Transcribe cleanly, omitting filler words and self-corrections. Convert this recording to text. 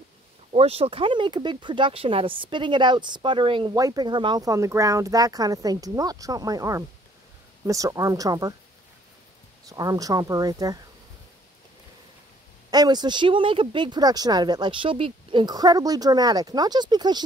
Or she'll kind of make a big production out of spitting it out, sputtering, wiping her mouth on the ground, that kind of thing. Do not chomp my arm, Mr. Arm Chomper. It's Arm Chomper right there. Anyway, so she will make a big production out of it. Like, she'll be incredibly dramatic. Not just because she's